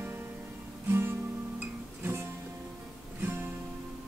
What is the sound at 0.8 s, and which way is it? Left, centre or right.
Guitar, right.